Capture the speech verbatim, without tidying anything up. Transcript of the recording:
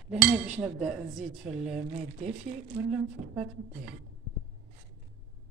لهنا باش نبدا نزيد في الماء الدافي ونلم في ال pâte نتاعي.